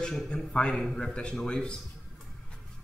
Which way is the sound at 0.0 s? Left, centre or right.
Centre.